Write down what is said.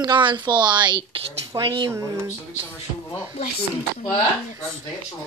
Gone for like 20 Less than 20 What? minutes.